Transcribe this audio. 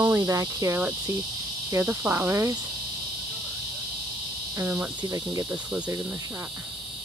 Only back here, let's see. Here are the flowers. And then let's see if I can get this lizard in the shot.